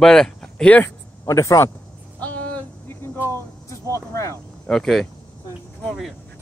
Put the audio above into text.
But here on the front. You can go just walk around. Okay. So come over here.